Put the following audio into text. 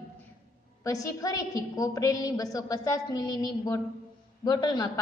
પછી ફરીથી કોપરેલની 250 મિલીની બોટલમાં.